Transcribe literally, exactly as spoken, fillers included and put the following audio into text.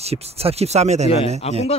십사, 십삼 미터 해놨네. 예. 예.